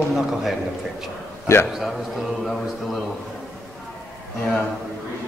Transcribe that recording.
Knucklehead in the picture. Yeah. I was the little, you know.